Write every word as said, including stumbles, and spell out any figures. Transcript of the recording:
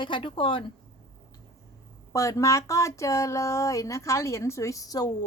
ค่ะทุกคน เปิดมาก็เจอเลยนะคะ เหรียญส